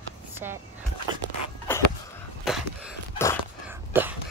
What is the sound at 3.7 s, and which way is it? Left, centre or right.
Whispering, centre.